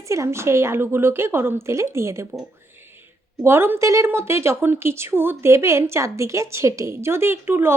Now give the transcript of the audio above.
ছিলাম সেই আলুগুলোকে গরম তেলে দিয়ে দেব। গরম তেলের মধ্যে যখন কিছু দেবেন চারদিকে ছেটে, যদি একটু।